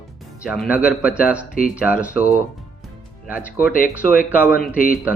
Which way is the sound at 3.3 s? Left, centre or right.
Centre.